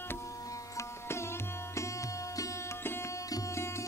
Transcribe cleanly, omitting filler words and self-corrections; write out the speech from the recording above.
(no speech)